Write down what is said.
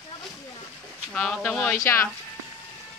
好，等我一下。